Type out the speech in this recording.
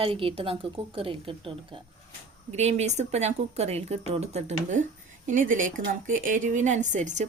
കഴുകിയിട്ട് നമുക്ക് കുക്കറിലേക്ക് ഇട്ട് കൊടുക്കാം. ഗ്രീൻ പീസ് ഇപ്പോൾ ഞാൻ കുക്കറിലേക്ക് ഇട്ട് കൊടുത്തിട്ടുണ്ട്. ഇനി ഇതിലേക്ക് നമുക്ക് എരിവിനനുസരിച്ച്